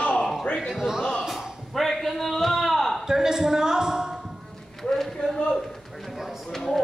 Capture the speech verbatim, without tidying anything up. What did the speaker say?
Breaking the law. Breaking the law. Turn this one off. Breaking the